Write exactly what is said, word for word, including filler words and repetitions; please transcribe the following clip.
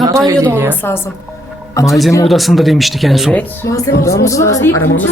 Banyoda olması lazım. Malzeme odasında demiştik en son. Evet. Malzeme odası. O zaman arayıp Aramamız.